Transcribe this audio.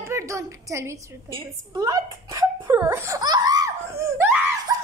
Pepper, don't tell me it's red pepper. It's black pepper.